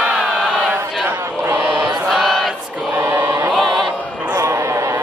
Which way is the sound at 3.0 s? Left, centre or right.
Right.